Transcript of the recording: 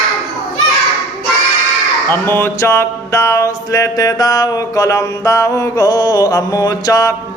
আম্মু চক দাও, স্লেটে দাও, কলম দাও গো, আম্মু চক।